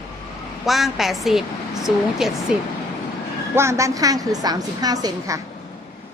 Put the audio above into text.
กว้าง 80 สูง 70 กว้างด้านข้างคือ 35 เซนค่ะ